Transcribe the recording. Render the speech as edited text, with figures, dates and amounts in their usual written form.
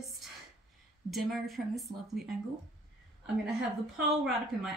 Just demo from this lovely angle. I'm going to have the pole right up in my